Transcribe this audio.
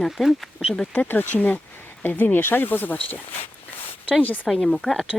Na tym, żeby te trociny wymieszać, bo zobaczcie, część jest fajnie mokra, a część